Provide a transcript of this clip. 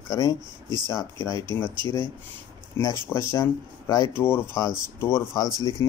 करें जिससे आपकी राइटिंग अच्छी रहे। Next question, write true or false. True or false लिखने।